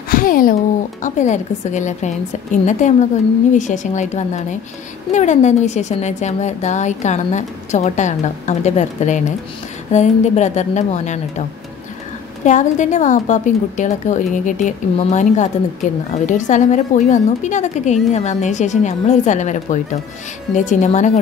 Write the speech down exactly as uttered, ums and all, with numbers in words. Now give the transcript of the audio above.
Hello, അപ്പോൾ എല്ലാവർക്കും സുഖമല്ലേ ഫ്രണ്ട്സ്? ഇന്നത്തെ നമ്മൾ കുഞ്ഞു വിശേഷങ്ങളായിട്ട് വന്നതാണ്. ഇന്നിവിടെ എന്തായിരുന്നു വിശേഷം എന്ന് വെച്ചാൽ, നമ്മൾ ഇതായി കാണുന്ന ചോട്ട കണ്ടോ, അവന്റെ ബർത്ത്ഡേ ആണ്. അതായത് എന്റെ ബ്രദറിന്റെ മോനാണ് കേട്ടോ. രാവിലെ തന്നെ വാപ്പാപ്പയും കുട്ടികളൊക്കെ ഒരുങ്ങിക്കെട്ടി ഇമ്മമാനും കാത്ത് നിൽക്കായിരുന്നു. അവരൊരു സ്ഥലം വരെ പോയി വന്നു. പിന്നെ അതൊക്കെ കഴിഞ്ഞ് വന്നതിന് ശേഷം നമ്മളൊരു സ്ഥലം വരെ പോയിട്ടോ. എന്റെ ചിന്നമ്മാനെ.